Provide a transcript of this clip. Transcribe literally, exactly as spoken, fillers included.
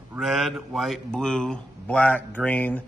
Red, white, blue, black, green.